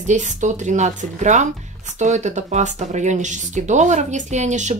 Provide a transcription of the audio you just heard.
Здесь 113 грамм. Стоит эта паста в районе 6 долларов, если я не ошибаюсь.